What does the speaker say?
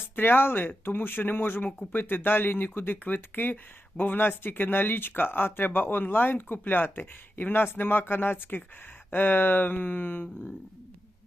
Застряли, тому що не можемо купити далі нікуди квитки, бо в нас тільки налічка, а треба онлайн купляти, і в нас нема канадських.